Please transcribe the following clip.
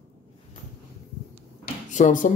So some